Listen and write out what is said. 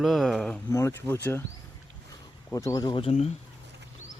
முளைச்சி போச்சு, கொச்ச கொச்ச கொச்சன்னு.